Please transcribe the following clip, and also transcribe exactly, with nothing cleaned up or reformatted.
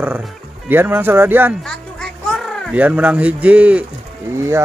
Dian menang sabaraha, Dian? Satu ekor. Dian menang hiji. Iya.